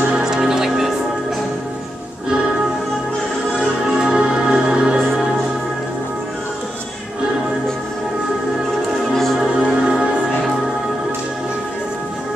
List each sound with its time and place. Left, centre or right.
0.1 s music: centre
3.9 s music: centre
9.1 s music: centre
9.6 s music: right